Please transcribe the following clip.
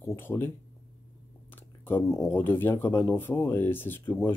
Contrôler. Comme on redevient comme un enfant, et c'est ce que moi.